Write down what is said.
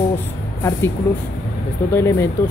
artículos, de estos dos elementos.